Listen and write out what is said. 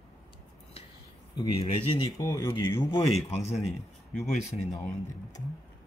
여기 레진이고 여기 UV 광선이, UV선이 나오는 데입니다.